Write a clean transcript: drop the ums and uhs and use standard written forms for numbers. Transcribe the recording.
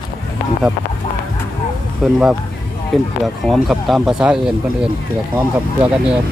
นี่ครับ เพิ่นว่าเป็นเผือกหอมครับตามภาษาเอื่นเพิ่นเอื่นเผือกหอมครับเผือกอันนี้